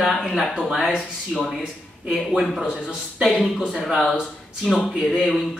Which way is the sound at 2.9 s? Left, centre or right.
Centre.